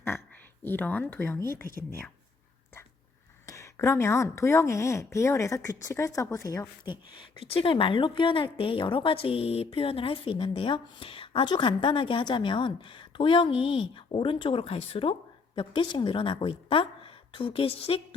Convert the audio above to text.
하나. 이런 도형이 되겠네요. 자, 그러면 도형의 배열에서 규칙을 써보세요. 네, 규칙을 말로 표현할 때 여러 가지 표현을 할 수 있는데요. 아주 간단하게 하자면 도형이 오른쪽으로 갈수록 몇 개씩 늘어나고 있다? 두 개씩.